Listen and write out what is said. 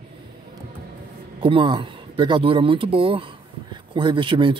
Com uma pegadura muito boa, com revestimento.